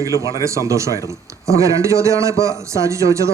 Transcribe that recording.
വളരെ സന്തോഷമായിരുന്നു. ഓക്കെ, രണ്ട് ചോദ്യമാണ് ഇപ്പോൾ സാജു ചോദിച്ചത്.